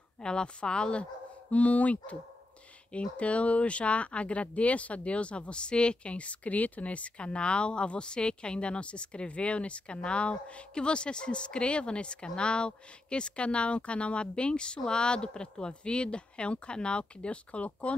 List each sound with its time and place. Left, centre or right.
0.2 s speech: left
1.5 s speech: left
2.9 s speech: left
7.3 s speech: left